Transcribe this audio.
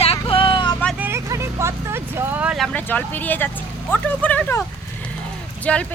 দেখো আমাদের এখানে কত জল, আমরা জল পেরিয়ে যাচ্ছি। ওঠো উপরে ওঠো, জল।